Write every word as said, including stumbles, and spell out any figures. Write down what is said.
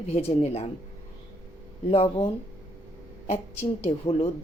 ভেজে নিলাম। লবণ, এক চিমটে হলুদ।